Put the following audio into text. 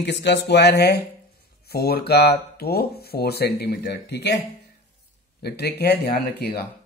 किसका स्क्वायर है? 4 का, तो 4 सेंटीमीटर। ठीक है, ये ट्रिक है, ध्यान रखिएगा।